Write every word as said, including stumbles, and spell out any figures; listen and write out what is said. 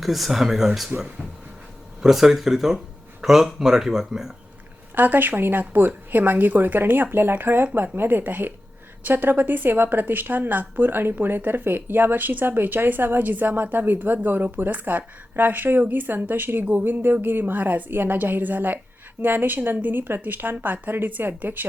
सहा मेगाहर्ट्सवर प्रसारित करीत आहोत ठळक मराठी बातम्या. आकाशवाणी नागपूर, हेमांगी कुलकर्णी आपल्याला ठळक बातम्या देत आहे. छत्रपती सेवा प्रतिष्ठान नागपूर आणि पुणेतर्फे यावर्षीचा बेचाळीसावा जिजामाता विद्वत गौरव पुरस्कार राष्ट्रयोगी संत श्री गोविंददेवगिरी महाराज यांना जाहीर झालाय. ज्ञानेश नंदिनी प्रतिष्ठान पाथर्डीचे अध्यक्ष.